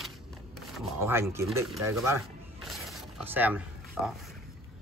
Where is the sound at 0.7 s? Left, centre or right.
Centre.